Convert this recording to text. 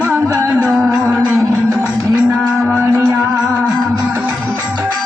ડોલે.